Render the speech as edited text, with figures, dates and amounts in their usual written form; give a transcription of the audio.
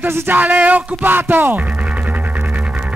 Sociale occupato.